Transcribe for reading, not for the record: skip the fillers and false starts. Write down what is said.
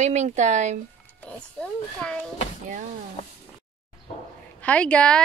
Swimming time. It's swimming time. Yeah. Hi guys.